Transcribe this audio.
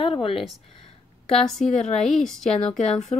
Árboles, casi de raíz, ya no quedan frutos.